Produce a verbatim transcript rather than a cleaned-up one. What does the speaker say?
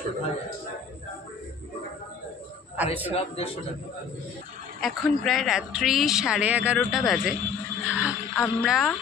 আড়াইশো গ্রাম দেড়শো টাকা। এখন প্রায় রাত্রি সাড়ে এগারোটা বাজে। আমরা।